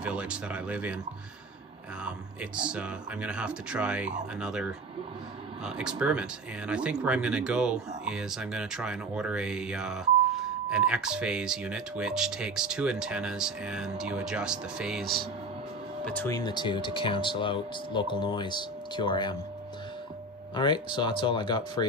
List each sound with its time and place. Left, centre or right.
0.0 s speech: centre
2.0 s speech: centre
16.2 s speech: centre
20.5 s speech: centre